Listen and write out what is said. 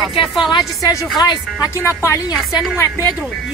Quer falar de Sérgio Vaz aqui na palhinha? Cê não é Pedro e